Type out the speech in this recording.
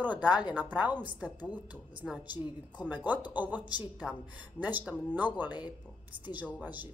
Dalje, na pravom ste putu, znači kome god ovo čitam, nešto mnogo lepo stiže u vaš život.